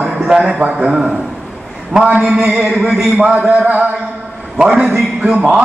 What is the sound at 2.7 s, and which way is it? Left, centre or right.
Speech, centre.